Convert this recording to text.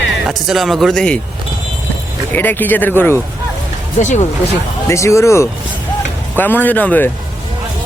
আচ্ছা চলো আমরা গরু দেখি। এটা কি জাতের গরু? দেশি গরু, দেশি। দেশি গরু। কয় মন ওজন হবে?